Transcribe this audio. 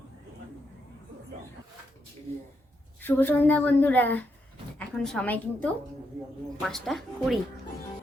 শুভ সন্ধ্যা বন্ধুরা, এখন সময় কিন্তু 5টা 20।